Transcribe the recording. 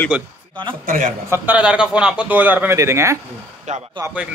बिल्कुल ना 70,000 का। 70,000 का फोन आपको 2000 रुपये में दे देंगे, हैं? क्या बात। तो आपको एक।